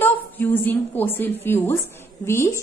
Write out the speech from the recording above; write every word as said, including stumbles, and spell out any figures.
Of using fossil fuels, we